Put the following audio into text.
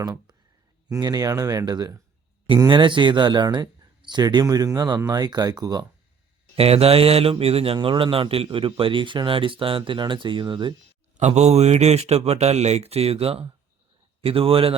ഇങ്ങനെയാണ് വേണ്ടത്. ഇങ്ങനെ ചെയ്താലാണ് ചെടിമുരിങ്ങ നന്നായി കായ്ക്കുക. ഏതായാലും ഇത് ഞങ്ങളുടെ നാട്ടിൽ ഒരു പരീക്ഷണാടിസ്ഥാനത്തിലാണ് ചെയ്യുന്നത്. അപ്പോൾ വീഡിയോ ഇഷ്ടപ്പെട്ടാൽ ലൈക്ക് ചെയ്യുക. ഇതുപോലെ.